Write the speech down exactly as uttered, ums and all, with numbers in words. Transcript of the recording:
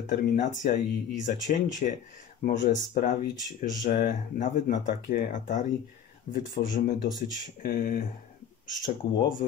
Determinacja i, i zacięcie może sprawić, że nawet na takie Atari wytworzymy dosyć y, szczegółowy.